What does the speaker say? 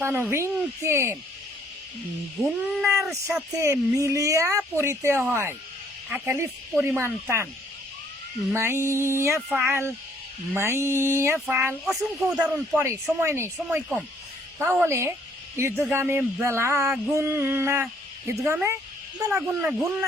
তানবিনকে গুন্নার সাথে মিলিয়া পড়িতে হয়, একালিফ পরিমাণ টান। মাইয়া ফাল, মাইয়া ফাল, অসংখ্য উদাহরণ পরে, সময় নেই, সময় কম। তাহলে ঈদগামে বেলা গুন্না, ঈদগামে বেলা গুন্না, গুন্না।